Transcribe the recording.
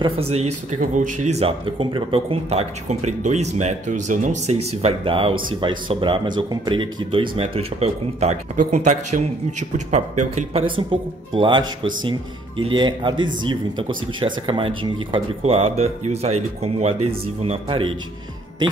Para fazer isso, o que que eu vou utilizar? Eu comprei papel contact, comprei 2 metros, eu não sei se vai dar ou se vai sobrar, mas eu comprei aqui 2 metros de papel contact. Papel contact é um tipo de papel que ele parece um pouco plástico, assim, ele é adesivo, então eu consigo tirar essa camadinha aqui quadriculada e usar ele como adesivo na parede. Tem